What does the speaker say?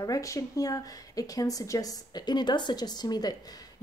Direction here. It can suggest, and it does suggest to me that